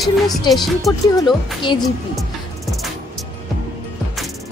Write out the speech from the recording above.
Station কোডটি হলো KGP.